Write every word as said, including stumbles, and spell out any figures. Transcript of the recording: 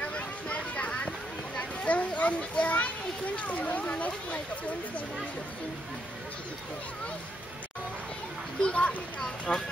Und äh, ich wünsche mir die nächste Lektion für deine Ja.